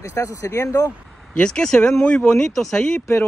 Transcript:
Está sucediendo. Y es que se ven muy bonitos ahí, pero